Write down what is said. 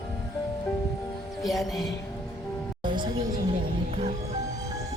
미안해. 널 소개해준 게 아닐까 하고.